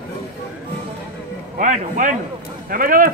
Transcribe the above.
Bueno, bueno. Se ve.